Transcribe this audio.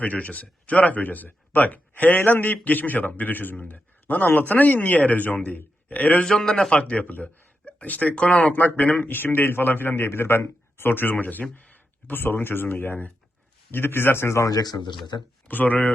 Hocası. Coğrafya hocası. Bak heyelan deyip geçmiş adam video çözümünde. Lan anlatsana niye erozyon değil? Ya erozyonda ne farklı yapılıyor? İşte konu anlatmak benim işim değil falan filan diyebilir. Ben soru çözüm hocasıyım. Bu sorunun çözümü yani. Gidip izlerseniz de anlayacaksınızdır zaten. Bu soruyu